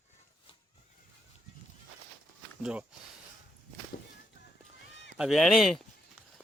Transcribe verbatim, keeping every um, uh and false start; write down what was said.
જો આ વેણી.